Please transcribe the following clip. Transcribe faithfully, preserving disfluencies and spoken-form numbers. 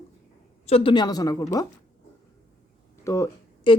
চোদ্দ নিয়ে আলোচনা করব। তো এই।